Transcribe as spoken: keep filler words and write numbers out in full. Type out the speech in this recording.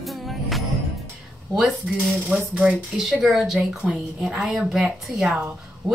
What's good? What's great? It's your girl Jay Queen, and I am back to y'all with